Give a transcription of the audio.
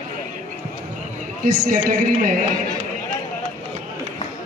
इस कैटेगरी में।